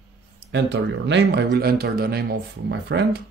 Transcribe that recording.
Enter your name. I will enter the name of my friend.